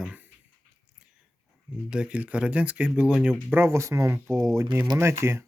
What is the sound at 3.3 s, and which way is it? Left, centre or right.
Speech, right.